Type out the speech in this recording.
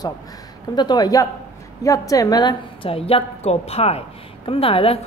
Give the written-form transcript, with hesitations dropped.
咁得到係一，一即係咩咧？就係一個 pi。咁但係咧。